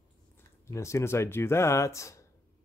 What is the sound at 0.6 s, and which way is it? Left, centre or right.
Speech, left.